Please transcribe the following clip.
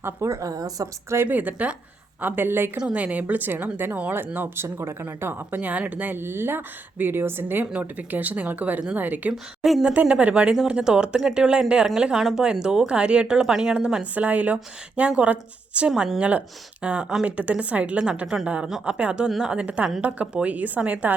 അപ്പോൾ സബ്സ്ക്രൈബ് ചെയ്തിട്ട് ആ ബെല്ലൈക്കൺ ഒന്ന് എനേബിൾ ചെയ്യണം. Then all എന്ന ഓപ്ഷൻ കൊടുക്കണം കേട്ടോ. അപ്പോൾ ഞാനിടുന്ന എല്ലാ വീഡിയോസിന്റെയും നോട്ടിഫിക്കേഷൻ നിങ്ങൾക്ക് വരുന്നതായിരിക്കും. അപ്പോൾ ഇന്നത്തെ എന്റെ പരിപാടി എന്ന് പറഞ്ഞാൽ തോർത്തും കെട്ടിയുള്ള എന്റെ ഇറങ്ങൽ കാണുമ്പോൾ എന്തോ കാര്യമായിട്ടുള്ള പണിയാണെന്ന് മനസ്സിലായല്ലോ. ഞാൻ കുറച്ച് മഞ്ഞൾ ആ മുറ്റത്തിന്റെ സൈഡിൽ നട്ടിട്ടുണ്ടായിരുന്നു. അപ്പോൾ അതൊന്ന് അതിന്റെ തണ്ടൊക്കെ പോയി. ഈ സമയത്ത്.